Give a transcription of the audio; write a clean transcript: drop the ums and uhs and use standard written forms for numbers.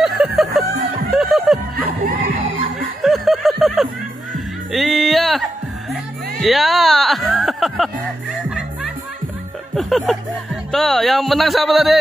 Iya. Ya. Tuh, yang menang siapa tadi?